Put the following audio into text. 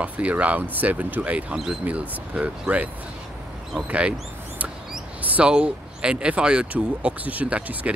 Roughly around 700 to 800 mils per breath. Okay, so, and FiO2, oxygen that is getting